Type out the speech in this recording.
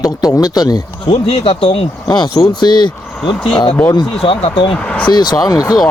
ตรงๆ นี่ตัวนี้ 04 กะตรง 04 04 กะตรง บน 42 กะตรง 42 นี่คืออ